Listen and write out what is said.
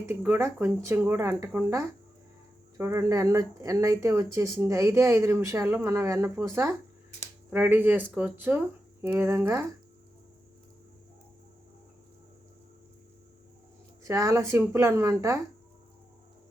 కూడా కొంచెం కూడా అంటకుండా చూడండి, ఎన్న అయితే వచ్చేసింది. 5 నిమిషాల్లో మనం వెన్నపూస రెడీ చేసుకోవచ్చు. ఈ విధంగా చాలా సింపుల్ అనమాట.